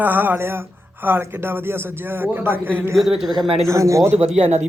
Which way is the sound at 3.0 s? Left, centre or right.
Centre.